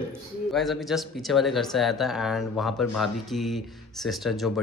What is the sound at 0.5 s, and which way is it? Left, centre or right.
Speech, centre.